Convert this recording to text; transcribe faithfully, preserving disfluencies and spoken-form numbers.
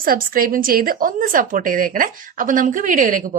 സബ്സ്ക്രൈബും ചെയ്ത് ഒന്ന് സപ്പോർട്ട് ചെയ്തേക്കണേ. അപ്പൊ നമുക്ക് വീഡിയോയിലേക്ക് പോകാം.